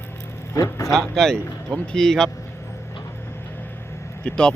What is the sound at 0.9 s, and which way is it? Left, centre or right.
Speech, centre.